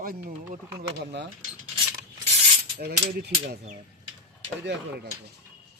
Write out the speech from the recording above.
ওটু কোনো ব্যাপার না, এটাকে এটি ঠিক আছে। আর এই যে করে টাকা।